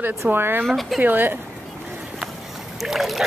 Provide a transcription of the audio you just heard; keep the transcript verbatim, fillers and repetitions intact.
It's warm. Feel it.